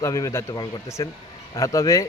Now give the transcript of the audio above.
তামিমের দায়িত্ব পালন করতেছেন। তবে।